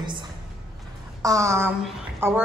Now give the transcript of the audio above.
Our